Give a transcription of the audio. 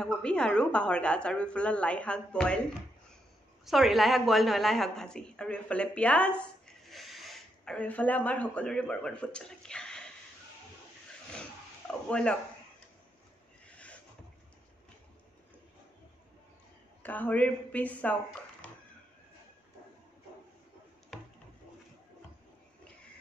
বন্ধাকবি আৰু বাঁহৰ গাজ, আৰু এইফালে লাই শাক বইল, চৰি, লাই শাক বইল নহয়, লাই শাক ভাজি, আৰু এইফালে পিঁয়াজ, আৰু এইফালে আমাৰ সকলোৰে মৰমৰ ভোট জলকীয়া। ব'লক, গাহৰিৰ পিচ চাওক।